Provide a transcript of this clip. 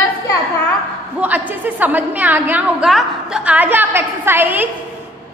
क्या था वो अच्छे से समझ में आ गया होगा। तो आज आप एक्सरसाइज।